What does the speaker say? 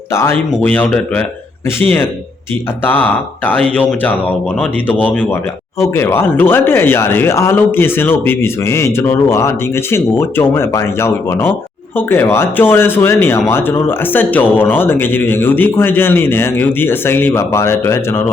တအားကြီးမဝင်ရောက်တဲ့အတွက်ငရှင်းရဲ့ဒီအသားကတအားကြီးရောမကျသွားဘူးပေါ့နော်ဒီသဘောမျိုးပါဗျ။ဟုတ်ကဲ့ပါလိုအပ်တဲ့အရာတွေအားလုံးပြင်ဆင်လို့ပြီးပြီဆိုရင်ကျွန်တော်တို့ကဒီငချင့်ကိုကြော်မဲ့အပိုင်းရောက်ပြီပေါ့နော်ဟုတ်ကဲ့ပါကြော်တယ်ဆိုတဲ့နေရာမှာကျွန်တော်တို့အစပ်ကြော်ပေါ့နော်တကယ်ကြီးတို့ငရုတ်သီးခွဲခြမ်းလေးနဲ့ငရုတ်သီးအစိမ်းလေးပါပါတဲ့အတွက်ကျွန်တော်တို့။